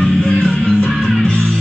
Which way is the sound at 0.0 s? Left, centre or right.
Centre.